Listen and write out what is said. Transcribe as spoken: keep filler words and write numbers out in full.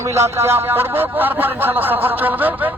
মিলাদ কিয়াম করবো, তারপর ইনশাআল্লাহ সফর চলবে।